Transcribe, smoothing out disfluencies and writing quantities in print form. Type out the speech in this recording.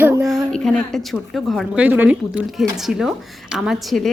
এখানে একটা ছোট্ট ঘর মতো করে পুতুল খেলছিল আমার ছেলে।